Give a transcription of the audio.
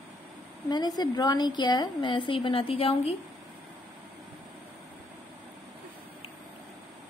मैंने इसे ड्रॉ नहीं किया है, मैं ऐसे ही बनाती जाऊंगी।